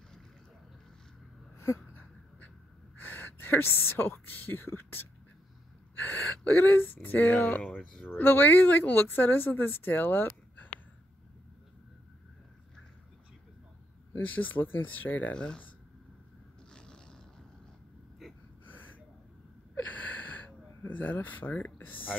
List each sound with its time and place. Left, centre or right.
3.0 s a woman's voice: left
5.9 s speech: left
14.1 s speech: left
15.3 s speech: centre
16.7 s a sound: centre
18.2 s gasp: centre
18.7 s gasp: left
19.7 s a sound: left